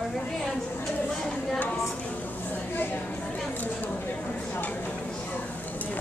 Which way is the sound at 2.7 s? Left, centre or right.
Left.